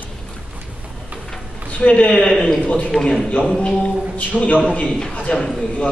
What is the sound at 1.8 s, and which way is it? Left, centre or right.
Speech, left.